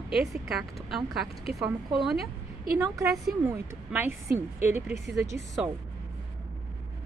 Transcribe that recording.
Esse cacto é um cacto que forma colônia e não cresce muito, mas sim, ele precisa de sol.